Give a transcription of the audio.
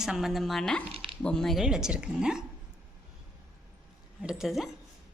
சம்பந்தமான பொம்மைகள் வச்சுருக்குங்க. அடுத்தது.